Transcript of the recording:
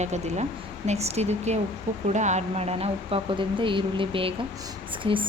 ಆಗೋದಿಲ್ಲ. ನೆಕ್ಸ್ಟ್ ಇದಕ್ಕೆ ಉಪ್ಪು ಕೂಡ ಆ್ಯಡ್ ಮಾಡೋಣ. ಉಪ್ಪು ಹಾಕೋದ್ರಿಂದ ಈರುಳ್ಳಿ ಬೇಗ.